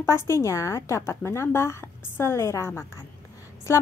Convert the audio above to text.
Pastinya dapat menambah selera makan.